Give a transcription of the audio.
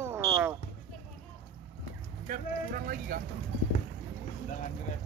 Kurang lagi kah?